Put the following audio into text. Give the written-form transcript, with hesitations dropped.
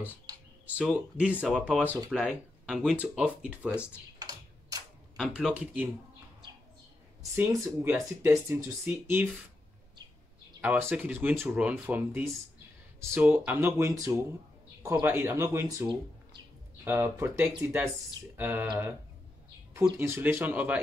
So this is our power supply. I'm going to off it first and plug it in. Since we are still testing to see if our circuit is going to run from this, so I'm not going to cover it, I'm not going to protect it, that's put insulation over.